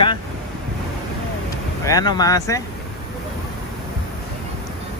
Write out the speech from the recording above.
Vean nomás, ¿eh?